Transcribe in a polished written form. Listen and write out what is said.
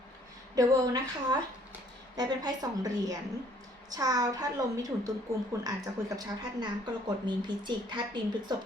The World นะคะ และเป็นไพ่สองเหรียญ ชาวธาตุลมมิถุนตุลกุมคุณอาจจะคุยกับชาวธาตุน้ำกรกฎมีนพิจิกธาตุดินพฤษภ